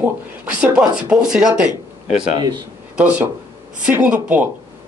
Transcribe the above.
Ponto. Porque você participou, você já tem. Exato. Isso. Então, assim, ó, segundo ponto.